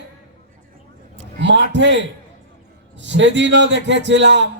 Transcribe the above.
মাঠে সেদিনও দেখেছিলাম।